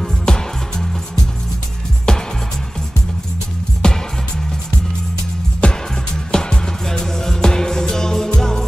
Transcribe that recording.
'Cause I wait so long.